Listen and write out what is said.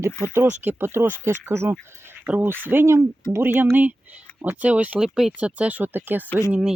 Потрошки, потрошки, я ж кажу, рву свиням бур'яни. Оце ось липиться, це що таке свині не.